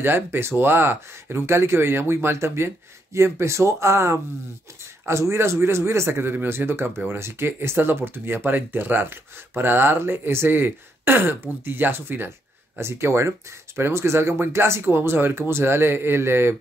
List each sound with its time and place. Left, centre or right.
0.0 s speech: right